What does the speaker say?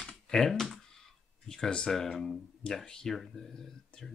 L, because yeah, here